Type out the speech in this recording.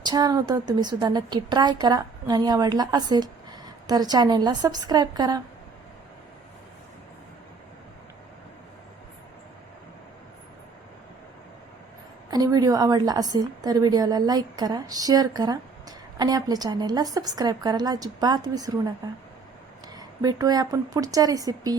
छान होतं. तुम्हीसुद्धा नक्की ट्राय करा आणि आवडला असेल तर चॅनेलला सबस्क्राईब करा. आणि व्हिडिओ आवडला असेल तर व्हिडिओला लाईक करा, शेअर करा आणि आपल्या चॅनेलला सबस्क्राईब करायला अजिबात विसरू नका. भेटूया आपण पुढच्या रेसिपी.